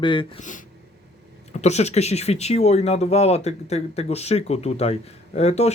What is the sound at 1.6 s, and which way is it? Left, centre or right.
Speech, left.